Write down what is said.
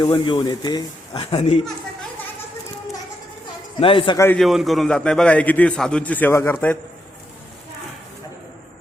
जेवण घेऊन येते आणि नाही, सकाळी जेवण करून जात नाही. बघा, हे किती साधूंची सेवा करतायत.